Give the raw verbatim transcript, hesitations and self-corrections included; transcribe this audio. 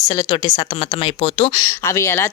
సమస్యలతోటి సతమతమైపోతూ అవి ఎలా.